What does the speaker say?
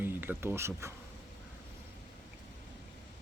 І для того, щоб.